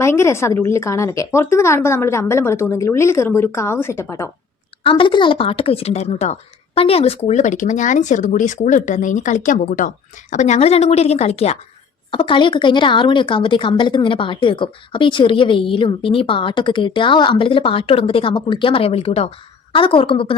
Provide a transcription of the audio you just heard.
ഭയങ്കര രസം അതിന്റെ ഉള്ളിൽ കാണാനൊക്കെ. പുറത്തുനിന്ന് കാണുമ്പോൾ നമ്മളൊരു അമ്പലം പോലെ തോന്നുമെങ്കിൽ ഉള്ളിൽ കയറുമ്പോൾ ഒരു കാവ് സെറ്റപ്പാട്ടോ. അമ്പലത്തിൽ നല്ല പാട്ടൊക്കെ വെച്ചിട്ടുണ്ടായിരുന്നു കേട്ടോ. പണ്ട് ഞങ്ങൾ സ്കൂളിൽ പഠിക്കുമ്പോൾ ഞാനും ചെറുതും കൂടി സ്കൂളിൽ വിട്ട് വന്നു കഴിഞ്ഞ് കളിക്കാൻ പോകും കേട്ടോ. അപ്പോൾ ഞങ്ങൾ രണ്ടും കൂടി ആയിരിക്കും കളിക്കുക. അപ്പോൾ കളിയൊക്കെ കഴിഞ്ഞൊരു 6 മണിയൊക്കെ ആകുമ്പോഴത്തേക്ക് അമ്പലത്തിൽ ഇങ്ങനെ പാട്ട് കേൾക്കും. അപ്പോൾ ഈ ചെറിയ വെയിലും പിന്നെ ഈ പാട്ടൊക്കെ കേട്ട് ആ അമ്പലത്തിലെ പാട്ട് തുടങ്ങുമ്പോഴത്തേക്ക് അമ്മ കുളിക്കാൻ പറയാൻ വിളിക്കും കേട്ടോ. അതൊക്കെ ഓർക്കുമ്പോൾ ഇപ്പോൾ.